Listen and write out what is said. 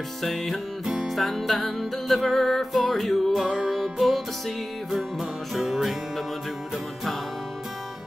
Saying, stand and deliver, for you are a bold deceiver, mushering dum-a-doo dum-a-ta.